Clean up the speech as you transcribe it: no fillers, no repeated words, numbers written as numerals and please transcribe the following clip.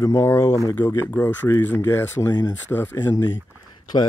Tomorrow I'm going to go get groceries and gasoline and stuff in the Class.